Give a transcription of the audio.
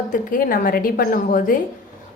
நம்ம ரெடி பண்ணும்போது.